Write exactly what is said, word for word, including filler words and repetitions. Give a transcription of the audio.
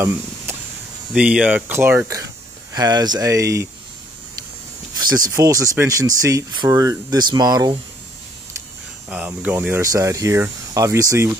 Um, the uh, Clark has a full suspension seat for this model. Um, go on the other side here. Obviously,